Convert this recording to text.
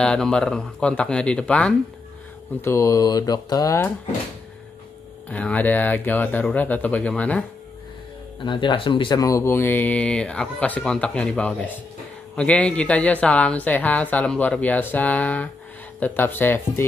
Nomor kontaknya di depan untuk dokter yang ada gawat darurat atau bagaimana. Nanti langsung bisa menghubungi, aku kasih kontaknya di bawah guys. Oke, kita aja, salam sehat, salam luar biasa, tetap safety.